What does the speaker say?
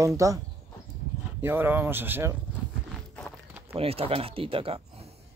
Y ahora vamos a hacer, poner esta canastita acá.